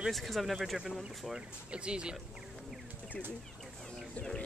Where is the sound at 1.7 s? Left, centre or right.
Centre.